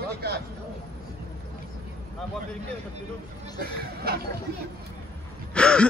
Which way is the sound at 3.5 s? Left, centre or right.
Right.